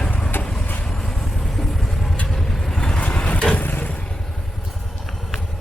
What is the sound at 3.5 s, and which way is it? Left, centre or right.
Vehicle, left.